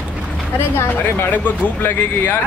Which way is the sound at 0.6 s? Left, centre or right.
Left.